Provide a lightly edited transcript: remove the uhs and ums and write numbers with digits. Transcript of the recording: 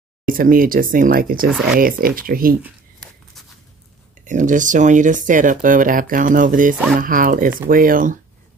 To me, it just seemed like it just adds extra heat. And I'm just showing you the setup of it. I've gone over this in the haul as well.